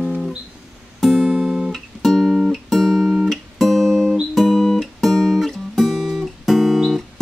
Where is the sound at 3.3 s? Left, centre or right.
Centre.